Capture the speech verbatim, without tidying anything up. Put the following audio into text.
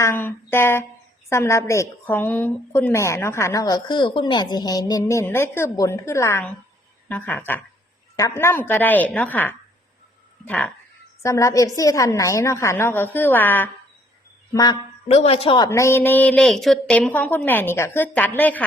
างแต่สำหรับเลขของคุณแม่เนาะค่ะเนาะก็คือคุณแม่สิให้เน้นๆเลยคือบนคือล่าง เนาะค่ะกะ จับนำก็ได้เนาะค่ะ ถ้าสำหรับ FC ท่านไหนเนาะค่ะเนาะก็คือว่า มักหรือว่าชอบในในเลขชุดเต็มของคุณแม่นี่ก็คือจัดเลยค่ะ